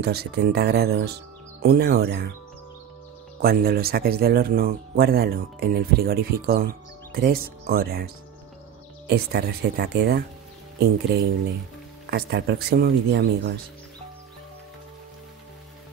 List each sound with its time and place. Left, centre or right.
0.0 s speech: right
3.4 s speech: right